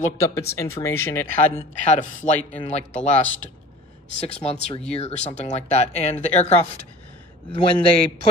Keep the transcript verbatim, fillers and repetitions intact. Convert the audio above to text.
Looked up its information, it hadn't had a flight in like the last six months or year or something like that. And the aircraft, when they put